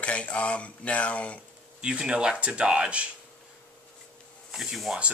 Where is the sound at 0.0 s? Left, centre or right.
Left.